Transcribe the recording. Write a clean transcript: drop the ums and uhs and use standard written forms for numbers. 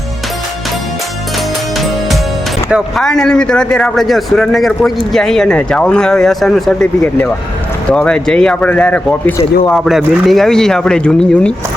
તો ફાઇનલી મિત્રો, અત્યારે આપણે જો સુરેન્દ્રનગર પહોંચી ગયા છીએ અને જવાનું હવે એસઆરનું સર્ટિફિકેટ લેવા. તો હવે જઈએ આપણે ડાયરેક્ટ ઓફિસે. જો આપણે બિલ્ડિંગ આવી ગઈ છે આપણે જૂની જૂની.